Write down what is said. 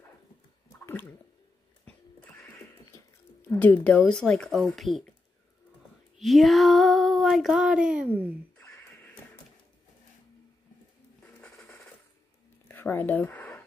Dude, those like OP. Yo, I got him. Frido.